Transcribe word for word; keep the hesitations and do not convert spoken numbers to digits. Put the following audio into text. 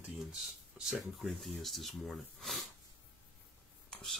Corinthians, Second Corinthians this morning.